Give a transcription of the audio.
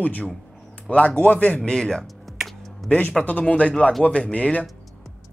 Lagoa Vermelha. Beijo pra todo mundo aí do Lagoa Vermelha.